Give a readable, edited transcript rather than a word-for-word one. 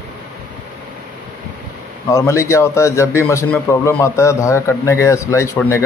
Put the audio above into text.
normally क्या होता है, जब भी मशीन में प्रॉब्लम आता है धागा कटने का या सिलाई छोड़ने का,